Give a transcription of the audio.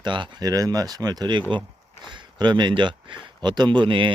있다, 이런 말씀을 드리고, 그러면 이제 어떤 분이